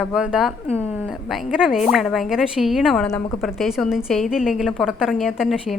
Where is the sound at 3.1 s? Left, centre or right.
Centre.